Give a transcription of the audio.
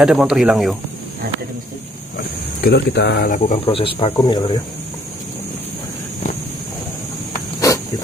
Ada motor hilang yo. Ada di masjid. Oke lur, kita lakukan proses vakum ya lur ya. Kita